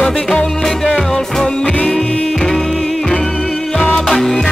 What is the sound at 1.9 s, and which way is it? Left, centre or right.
Music, left.